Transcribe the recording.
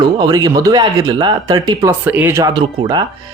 ಅವರಿಗೆ ಮದುವೆ ಆಗಿರಲಿಲ್ಲ, 30+ ಏಜ್ ಆದರೂ ಕೂಡ.